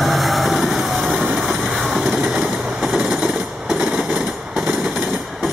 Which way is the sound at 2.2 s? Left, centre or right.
Centre.